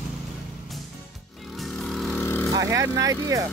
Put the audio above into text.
I had an idea.